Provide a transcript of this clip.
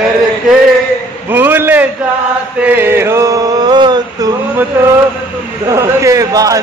करके भूल जाते हो तुम तो धोखेबाज.